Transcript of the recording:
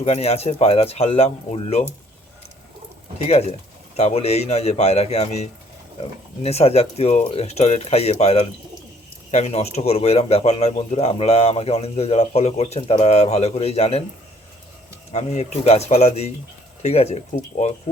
একটুখানি আছে, পায়রা ছাড়লাম, উড়লো, ঠিক আছে। তা বলে এই নয় যে পায়রাকে আমি নেশা জাতীয় স্টেরয়েড খাইয়ে পায়রাকে আমি নষ্ট করবো, এরকম ব্যাপার নয় বন্ধুরা। আপনারা আমাকে অনেকদিন ধরে যারা ফলো করছেন তারা ভালো করেই জানেন, আমি একটু গাছপালা দিই, ঠিক আছে। খুব খুব।